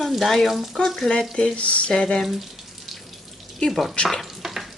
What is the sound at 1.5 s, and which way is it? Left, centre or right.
Speech, left.